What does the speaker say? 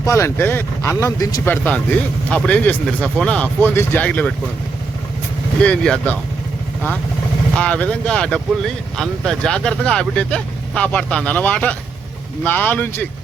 చెప్పాలంటే అన్నం దించి పెడతాంది. అప్పుడు ఏం చేసింది తెలుసా? ఫోన్ తీసి జాకెట్లో పెట్టుకుంది. ఏం చేద్దాం? ఆ విధంగా ఆ డబ్బుల్ని అంత జాగ్రత్తగా ఆ బిడ్డ అయితే కాపాడుతుంది అన్నమాట నా నుంచి.